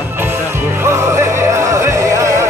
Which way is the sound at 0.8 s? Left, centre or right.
Right.